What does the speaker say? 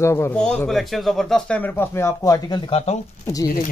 बहुत कलेक्शन जबरदस्त है मेरे पास, मैं आपको आर्टिकल दिखाता हूँ। जी।